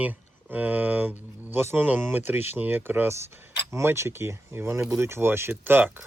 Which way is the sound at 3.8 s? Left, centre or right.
Right.